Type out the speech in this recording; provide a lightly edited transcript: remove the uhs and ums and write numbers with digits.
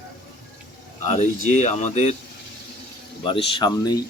আর এই যে আমাদের বাড়ির সামনেই।